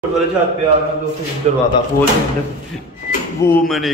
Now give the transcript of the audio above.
वाले छत पे आ गया दोस्तों, दरवाज़ा खोल दिया। वो मैंने।